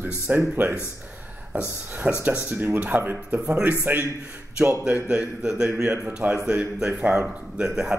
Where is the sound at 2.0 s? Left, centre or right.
Right.